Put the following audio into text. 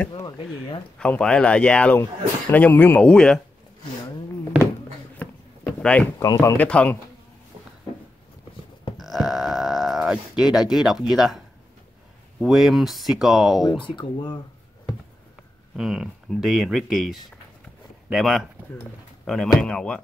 Nó bằng cái gì á? Không phải là da luôn, nó giống miếng mũ vậy đó. Đây, còn phần cái thân. À, chữ đọc gì ta? Whimsical. Whimsical World. Ừ, D and Ricky's. Đẹp mà. Ừ. Đôi này mang ngầu á.